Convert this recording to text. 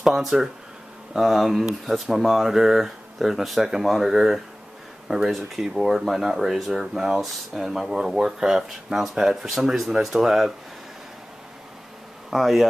Sponsor. That's my monitor. There's my second monitor, my Razer keyboard, my not Razer mouse, and my World of Warcraft mouse pad. For some reason that I still have. I